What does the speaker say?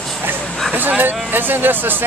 Isn't this the same?